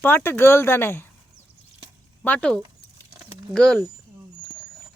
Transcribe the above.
பாட்டு கேர்ள் தானே? பாட்டு கேர்ள்.